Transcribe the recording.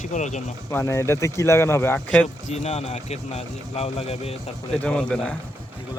করার জন্য। মানে এটাতে কি লাগানো হবে? আখের? সবজি না, না আখের না, লাউ লাগাবে, তারপরে এটার মধ্যে না? এগুলো।